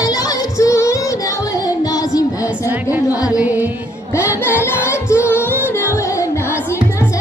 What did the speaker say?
በመላእክቱ ነውና ሲመሰገን ኗሪ፣ በመላእክቱ ነውና።